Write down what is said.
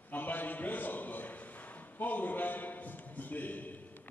And by the grace of God, what we write today.